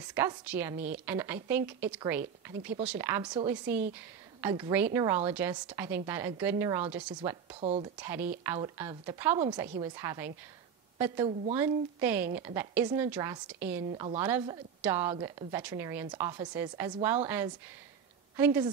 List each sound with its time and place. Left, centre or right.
0.1 s a woman's voice: centre
7.2 s a woman's voice: centre
8.0 s a woman's voice: centre
11.5 s a woman's voice: centre